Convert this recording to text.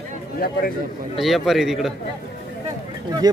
अच्छा, व्यापारी तिकडं. हे.